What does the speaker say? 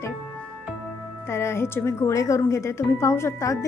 तर ह्याचे मी गोळे करून घेते. तुम्ही पाहू शकता अगदी.